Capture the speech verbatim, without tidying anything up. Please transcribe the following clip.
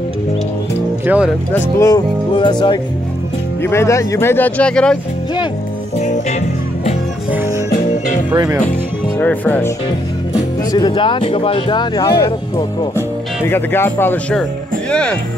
Killing it. That's blue. Blue, that's Ike. You made that? You made that jacket, Ike? Yeah. Premium. Very fresh. You see the Don? You go by the Don, you holler at him? Cool, cool. You got the Godfather shirt. Yeah.